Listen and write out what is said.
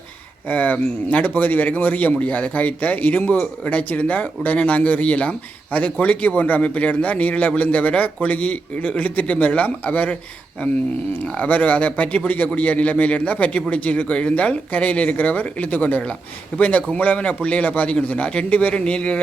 நடுப்பகுதி வரைக்கும் எறிய முடியாது. கயிற்றை இரும்பு இணைச்சிருந்தால் உடனே நாங்கள் எறியலாம். அது கொழுக்கி போன்ற அமைப்பில் இருந்தால் நீரில் விழுந்தவரை கொழுகி இழுத்துட்டு வரலாம். அவர் அதை பற்றி பிடிக்கக்கூடிய நிலைமையில் இருந்தால் பற்றி பிடிச்சி இருந்தால் கரையில் இருக்கிறவர் இழுத்து கொண்டு வரலாம். இப்போ இந்த குமுளவன பிள்ளைகளை பார்த்தீங்கன்னு சொன்னால் ரெண்டு பேரும் நீரில்.